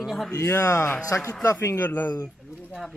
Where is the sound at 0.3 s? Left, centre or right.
Left.